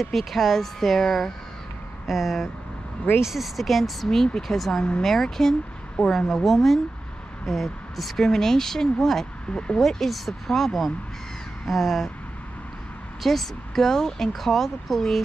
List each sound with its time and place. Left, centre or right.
0.0 s speech: centre
6.4 s speech: centre
9.5 s speech: left
9.8 s speech: centre
13.2 s speech: centre